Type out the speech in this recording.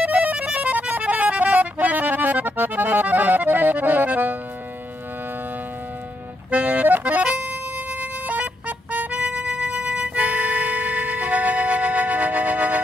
(no speech)